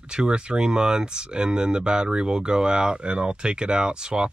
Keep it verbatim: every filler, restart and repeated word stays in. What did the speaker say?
two or three months, and then the battery will go out and I'll take it out, swap